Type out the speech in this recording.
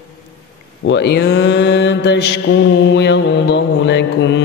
وإن تشكروا يرضه لكم.